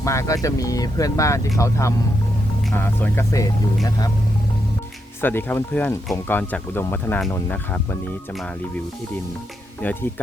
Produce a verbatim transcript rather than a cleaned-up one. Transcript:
มาก็จะมีเพื่อนบ้านที่เขาทำ อ่าสวนเกษตรอยู่นะครับ สวัสดีครับเพื่อนๆ ผมกรณ์จากอุดมวัฒนานนท์นะครับ วันนี้จะมารีวิวที่ดินเนื้อที่